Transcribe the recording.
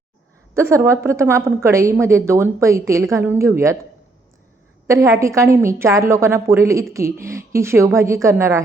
तर सर्वात प्रथम आपण कढईमध्ये 2 पळी तेल घालून घेऊयात. तर ह्या ठिकाणी मी 4 लोकांना पुरेल इतकी ही शेवभाजी करणार आहे.